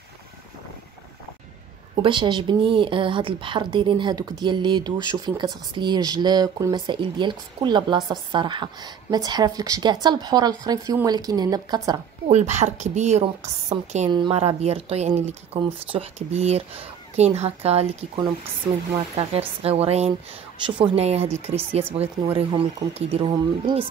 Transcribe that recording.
وباش عجبني هاد البحر دايرين هادوك ديال les douches وفين كتغسلي رجلك والمسائل ديالك في كل بلاصة. في الصراحة ما تحرفلكش كاع حتى البحور الآخرين فيهم، ولكن هنا بكثرة. والبحر كبير ومقسم، كاين mar abierto يعني اللي كيكون مفتوح كبير، كاين هكا اللي كيكونوا مقسمين هكا غير صغيورين. شوفوا هنايا هاد الكريسيات بغيت نوريهم لكم، كيديروهم بالنسبة.